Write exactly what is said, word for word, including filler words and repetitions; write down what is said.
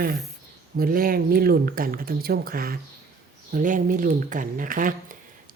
มื้อแลงมีลุ้นกันค่ะท่านผู้ชมค่ะ มื้อแลงมีลุ้นกันนะคะ